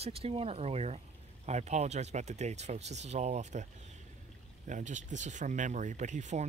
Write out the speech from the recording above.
61 or earlier. I apologize about the dates, folks. This is all off the, this is from memory, but he formed